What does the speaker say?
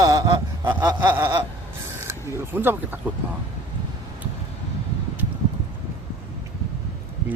이거 혼자 먹기 딱 좋다.